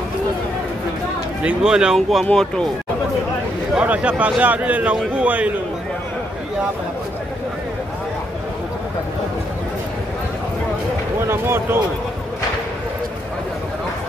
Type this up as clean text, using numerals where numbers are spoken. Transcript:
Big Boy naungua moto. Watu washapagaa lile linaungua hilo. Uona moto.